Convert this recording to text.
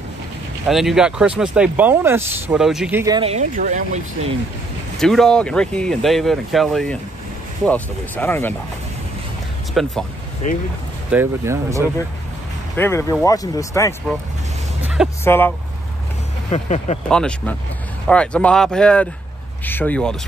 And then you got Christmas Day bonus with OG Geek and Andrew, and we've seen Dewdog and Ricky and David and Kelly and who else did we see? I don't even know. It's been fun. David? David, yeah. A little bit. David, if you're watching this, thanks, bro. Sell out. Punishment. All right, so I'm gonna hop ahead, show you all this.